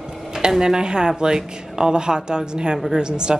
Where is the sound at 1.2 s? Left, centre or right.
Centre.